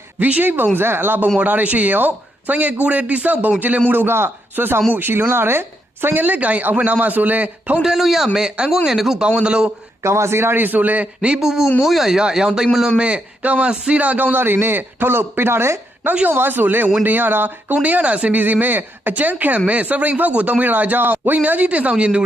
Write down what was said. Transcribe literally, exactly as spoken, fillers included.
V shape ပုံစံအလှပုံပေါ်ထားတဲ့ရှိရင်ရောဆိုင်ကယ်ကိုယ်ထည်တည်ဆောက်ပုံကျစ်လျစ်မှုတို့ကဆွဲဆောင်မှုရှိလွန်းလာတယ်။ဆိုင်ကယ်လက်ကိုင်အောက်ဖက်နားမှာဆိုလဲဖုံးထည့်လို့ရမယ်အံကွက်ငယ်တစ်ခုပါဝင်သလိုကာဗာစီးတာတွေဆိုလဲနေပူပူမိုးရွာရွာရောင်သိမ့်မလွတ်မဲ့ကာဗာစီးတာကောင်းစားတွေနဲ့ထုတ်လုပ်ပေးထားတယ်။နောက်ရှော့ပါဆိုလဲဝန်တင်ရတာကုန်တင်ရတာအဆင်ပြေစေမဲ့အကြမ်းခံမဲ့စပရိန်ဖောက်ကိုသုံးပေးတာကြောင့်ဝိတ်များကြီးတင်ဆောင်ခြင်းသူ။